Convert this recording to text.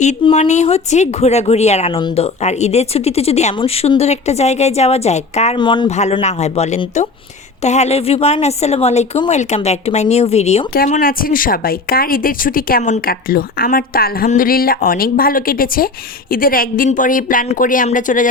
ঈদ মানে হচ্ছে ঘোরাঘুরি আর আনন্দ। আর ঈদের ছুটিতে যদি এমন সুন্দর একটা জায়গায় যাওয়া যায়, কার মন ভালো না হয় বলেন তো? তো হ্যালো এভরিওয়ান, আসসালামু আলাইকুম, welcome back to my new video. কেমন আছেন সবাই? কার ঈদের ছুটি কেমন কাটলো? আমার তো আলহামদুলিল্লাহ অনেক ভালো কেটেছে। ঈদের একদিন পরেই প্ল্যান করে আমরা চলে।